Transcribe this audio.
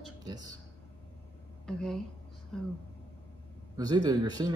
Yes. Okay, so. It was either your senior